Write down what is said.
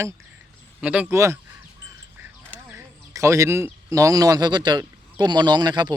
ไม่ต้องกลัว เขาเห็นน้องนอนเขาก็จะก้มเอาน้องนะครับผม